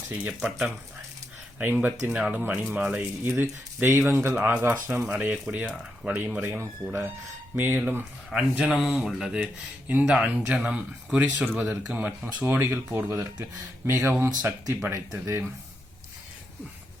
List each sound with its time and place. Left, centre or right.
0.3 s speech: centre
1.5 s speech: right
5.2 s speech: centre
6.1 s speech: right